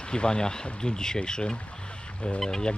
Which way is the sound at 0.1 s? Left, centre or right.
Left.